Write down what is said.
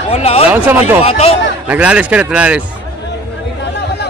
Wala, Unsa man to? Naglalis ka na, lalis.